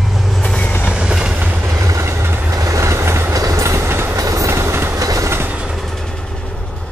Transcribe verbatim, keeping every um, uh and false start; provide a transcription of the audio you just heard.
(no speech)